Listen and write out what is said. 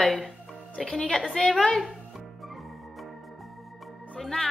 So can you get the 0? So now